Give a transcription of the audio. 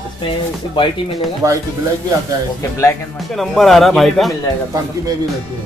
इसमें सिर्फ व्हाइट ही मिलेगा? व्हाइट, ब्लैक भी आता है। Okay, black and white. Number आ रहा है भाई का। मिल जाएगा। पंखी में भी रहती है।